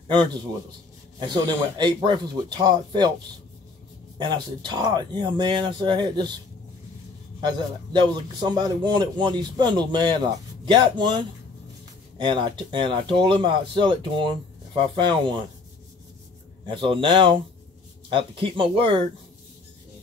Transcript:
Arrington's with us. And so then we ate breakfast with Todd Phelps. And I said, Todd, yeah, man. I said, I had this. I said, there was somebody wanted one of these spindles, man. And I got one. And I told him I'd sell it to him if I found one. And so now I have to keep my word.